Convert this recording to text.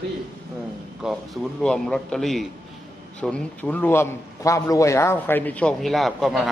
ก็ศูนย์รวมลอตเตอรี่ ศูนย์รวมความรวยเอ้าใครมีโชคมีลาภก็มาหา